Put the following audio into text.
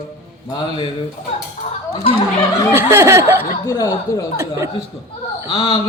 బాధ లేదు. వద్దురా, వద్దురా, వద్దురా, తీసుకో.